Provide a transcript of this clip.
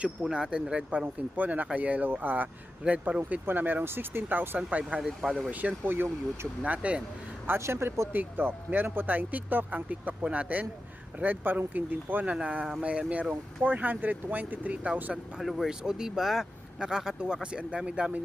YouTube po natin, Red Parunquin po na naka-yellow, Red Parunquin po na merong 16,500 followers. Yan po yung YouTube natin. At syempre po TikTok. Meron po tayong TikTok. Ang TikTok po natin, Red Parunquin din po na merong 423,000 followers. O di ba? Nakakatuwa kasi ang dami-dami.